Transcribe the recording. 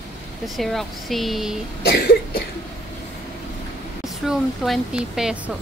Ito si Roxy. This room, 20 pesos.